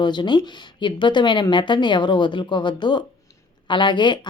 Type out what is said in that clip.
రోజుని అద్భుతమైన మెథడ్ని ఎవరు వదులుకోవద్దు. అలాగే.